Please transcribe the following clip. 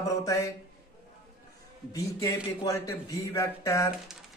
होता है B cap equal to B vector।